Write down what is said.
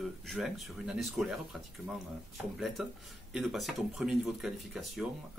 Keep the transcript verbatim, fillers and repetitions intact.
Juin sur une année scolaire pratiquement complète et de passer ton premier niveau de qualification.